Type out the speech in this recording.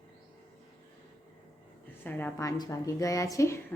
5:30 વાગી ગયા છે.